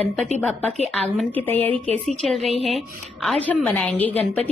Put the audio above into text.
गणपति बाप्पा के आगमन की तैयारी कैसी चल रही है? आज हम बनाएंगे गणपति।